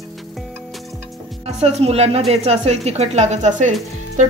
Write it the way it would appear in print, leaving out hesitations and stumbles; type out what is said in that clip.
असंच मुलांना द्यायचं असेल, तिखट लागत असेल तर.